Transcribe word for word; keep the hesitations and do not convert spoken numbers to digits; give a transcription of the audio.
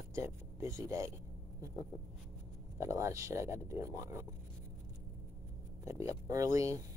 Busy day. Got a lot of shit I gotta do tomorrow. Gotta be up early.